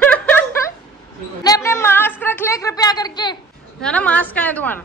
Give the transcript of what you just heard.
अपने अपने मास्क रख ले कृपया करके, है ना? मास्क है तुम्हारा।